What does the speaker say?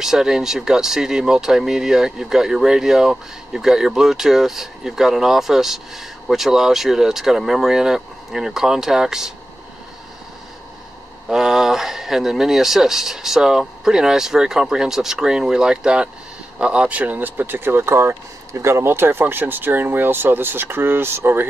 Settings, you've got CD multimedia, you've got your radio, you've got your Bluetooth, you've got an office, which allows you to, it's got a memory in it, and your contacts, and then MiniAssist. So pretty nice, very comprehensive screen. We like that option in this particular car. You've got a multi-function steering wheel, so this is cruise over here.